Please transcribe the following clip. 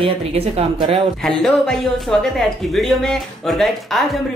तरीके से काम कर रहा है। और हेलो भाइयों, स्वागत है आज की वीडियो में। और गाइस आज हम